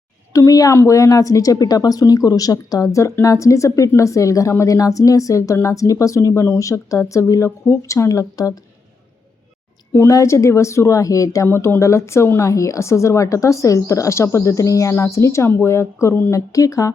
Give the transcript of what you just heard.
तुम्ही या आंबोळ्या नाचणीच्या पिठापासूनही करू शकता. जर नाचणीचं पीठ नसेल, घरामध्ये नाचणी असेल तर नाचणीपासूनही बनवू शकता. चवीला खूप छान लागतात. उन्हाळ्याचे दिवस सुरू आहे, त्यामुळे तोंडाला चव नाही असं जर वाटत असेल तर अशा पद्धतीने या नाचणीच्या आंबोळ्या करून नक्की खा.